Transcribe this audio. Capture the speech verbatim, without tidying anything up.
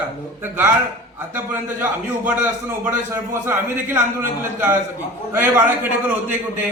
तर गाळ आतापर्यंत जेव्हा आम्ही उबाठा असताना, उबाठा शहर असताना आम्ही देखील आंदोलन केलं गाळासाठी, तर हे बाळा खेडेकर होते कुठे?